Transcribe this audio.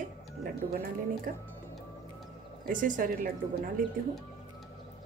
लड्डू बना लेने का। ऐसे सारे लड्डू बना लेती हूँ।